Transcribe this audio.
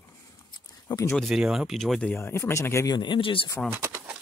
Hope you enjoyed the video. I hope you enjoyed the information I gave you and the images from